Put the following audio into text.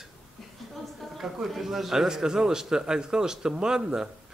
Какое предложение? Она сказала, что манна.